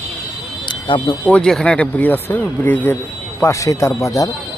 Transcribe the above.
আপনি ওই যে এখানে একটা ব্রিজ আছে, ব্রিজের পাশেই তার বাজার।